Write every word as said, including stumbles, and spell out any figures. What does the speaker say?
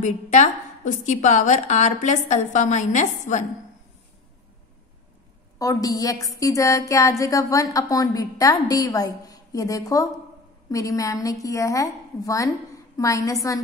Beta उसकी power r plus alpha minus one. और dx की जगह क्या आ जाएगा? One upon beta d y. ये देखो, मेरी मैम ने किया है, one minus one.